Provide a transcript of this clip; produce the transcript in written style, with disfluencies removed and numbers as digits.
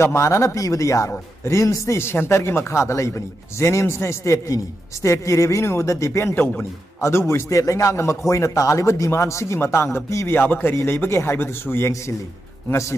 ꯃꯥꯟꯅꯅ ꯄꯤꯕꯗꯤ ꯌꯥꯔꯣꯏ। ꯔꯤꯝꯁꯇꯤ ꯁꯦꯟꯇꯔꯒꯤ ꯃꯈꯥꯗ ꯂꯩꯕꯅꯤ, ꯖꯦꯅꯤꯝꯁꯅ ꯁ꯭ꯇꯦꯠꯀꯤꯅꯤ, ꯁ꯭ꯇꯦꯠꯀꯤ ꯔꯦꯚꯤꯅ꯭ꯌꯨꯗ ꯗꯤꯄꯦꯟ ꯇꯧꯕꯅꯤ। ꯑꯗꯨꯕꯨ ꯁ꯭ꯇꯦꯠ ꯂꯩꯉꯥꯛꯅ ꯃꯈꯣꯏꯅ ꯇꯥꯜꯂꯤꯕ ꯗꯤꯃꯥꯟꯁꯤꯒꯤ ꯃꯇꯥꯡꯗ ꯄꯤꯕ ꯌꯥꯕ ꯀꯔꯤ ꯂꯩꯕꯒꯦ ꯍꯥꯏꯕꯗꯨꯁꯨ ꯌꯦꯡꯁꯤꯜꯂꯤ। ꯉꯁꯤ।